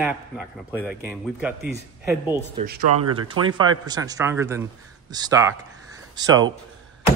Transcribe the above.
I'm not gonna play that game. We've got these head bolts. They're stronger. They're 25% stronger than the stock. So.